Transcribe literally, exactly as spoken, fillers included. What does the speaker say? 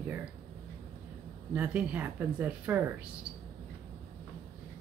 Nothing happens at first.